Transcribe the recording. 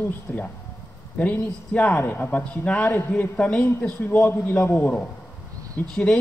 Industria per iniziare a vaccinare direttamente sui luoghi di lavoro,